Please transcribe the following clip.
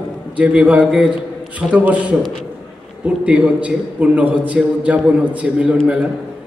যে বিভাগের শতবর্ষ পূর্তি হচ্ছে, পূর্ণ হচ্ছে, উদযাপন হচ্ছে মিলন মেলা।